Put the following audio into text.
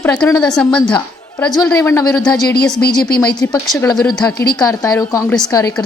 ಪ್ರಕರಣದ ಸಂಬಂಧ ಪ್ರಜ್ವಲ್ ರೇವಣ್ಣ ವಿರುದ್ಧ ಜೆಡಿಎಸ್, ಬಿಜೆಪಿ ಮೈತ್ರಿ ಪಕ್ಷಗಳ ವಿರುದ್ಧ ಕಿಡಿಕಾರ್ತಾ ಇರೋ ಕಾಂಗ್ರೆಸ್ ಕಾರ್ಯಕರ್ತರು.